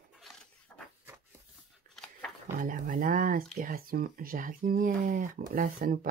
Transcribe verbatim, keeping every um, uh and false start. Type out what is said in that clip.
Voilà, voilà, inspiration jardinière. Bon, là, ça nous parle.